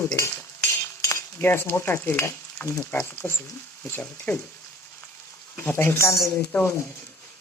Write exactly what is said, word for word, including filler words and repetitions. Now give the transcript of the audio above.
द्यायचं. गॅस मोठा केला आणि हो का असं पसरून ह्याच्यावर ठेवलं. आता हे कांदे मी तळून घेतले.